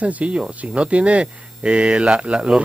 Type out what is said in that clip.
Sencillo, si no tiene los